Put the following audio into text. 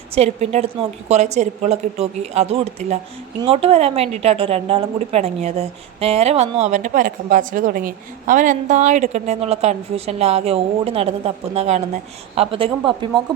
ചെരുപ്പിന്റെ അടുത്ത് നോക്കി കുറേ ചെരുപ്പുകളൊക്കെ ഇട്ട് നോക്കി, അതും എടുത്തില്ല. ഇങ്ങോട്ട് വരാൻ വേണ്ടിയിട്ടാട്ടോ രണ്ടാളും കൂടി പിണങ്ങിയത്. നേരെ വന്നു അവന്റെ പരക്കം പാച്ചിൽ തുടങ്ങി. അവൻ എന്താ എടുക്കണ്ടേന്നുള്ള കൺഫ്യൂഷനിലാകെ ഓടി നടന്ന് തപ്പുന്ന കാണുന്നത്. അപ്പോഴത്തേക്കും പപ്പിമോക്ക്.